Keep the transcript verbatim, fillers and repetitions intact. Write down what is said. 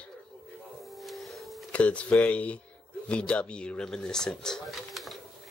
'Cause it's very V W reminiscent.